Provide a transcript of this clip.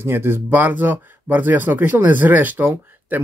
Nie, to jest bardzo, bardzo jasno określone. Zresztą temu